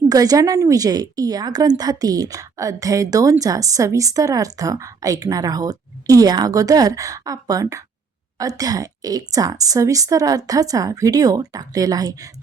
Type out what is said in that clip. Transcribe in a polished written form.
गजानन विजय या ग्रंथातील अध्याय 2चा सविस्तर अर्थ ऐकणार आहोत. या अगोदर आपण अध्याय 1चा सविस्तर अर्थाचा व्हिडिओ टाकलेला आहे.